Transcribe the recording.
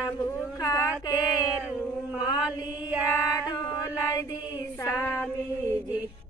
मुखा के रुमालिया ढोलाई दी स्वामी जी।